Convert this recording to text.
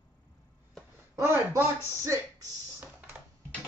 All right, box 6.